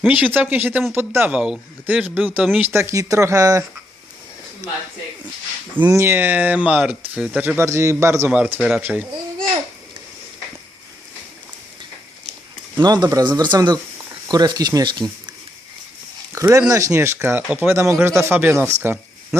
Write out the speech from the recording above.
Misiu całkiem się temu poddawał, gdyż był to miś taki trochę Maciek. Nie martwy, znaczy bardziej bardzo martwy raczej. No dobra, wracamy do Kurewki Śmieszki. Królewna Śnieżka, opowiada Małgorzata Fabianowska. No.